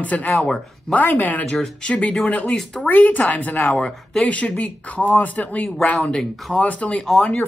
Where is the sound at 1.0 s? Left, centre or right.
Left.